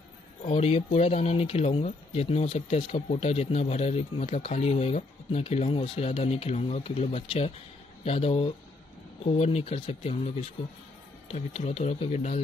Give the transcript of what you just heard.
और ये पूरा दाना नहीं खिलाऊंगा, जितना हो सकता है इसका पोटा जितना भरा मतलब खाली होएगा उतना खिलाऊंगा, उससे ज़्यादा नहीं खिलाऊंगा क्योंकि बच्चा है, ज़्यादा ओवर नहीं कर सकते हम लोग इसको। तो अभी थोड़ा थोड़ा करके डाल।